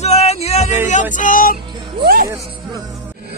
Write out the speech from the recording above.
Here in Yaksum. Yes.